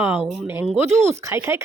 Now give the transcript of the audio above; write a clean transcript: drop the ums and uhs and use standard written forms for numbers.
Mango juice খাই খাই।